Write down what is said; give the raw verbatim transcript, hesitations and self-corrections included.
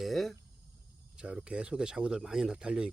자, 이렇게 속에 자구들 많이 달려 있고.